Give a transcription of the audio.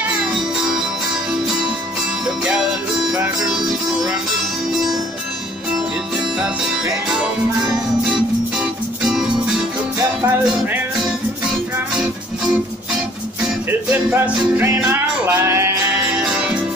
Look out, Is it fast train on mine? Look up Is it fast train online?